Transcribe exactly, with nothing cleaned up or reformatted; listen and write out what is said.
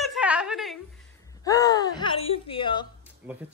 What's happening? How do you feel? Look at